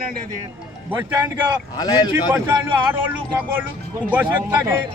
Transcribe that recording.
అండి అది బస్ స్టాండ్గా నుంచి బస్ స్టాండ్ ఆడోళ్ళు మగోళ్ళు బస్సు ఎక్కుతాకి.